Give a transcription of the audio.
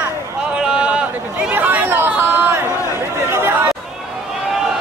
呢邊可以落去，呢邊可以。